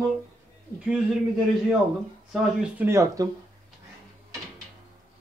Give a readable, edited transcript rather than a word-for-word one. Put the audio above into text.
220 dereceye aldım. Sadece üstünü yaktım.